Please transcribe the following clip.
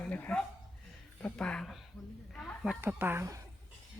นะคะ พระปาง วัดพระปาง